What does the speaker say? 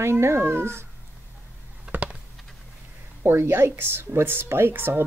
Nose. Or yikes, with spikes all